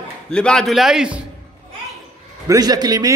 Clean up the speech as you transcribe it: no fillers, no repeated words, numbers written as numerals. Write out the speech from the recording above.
اللي بعده ليث، برجلك اليمين.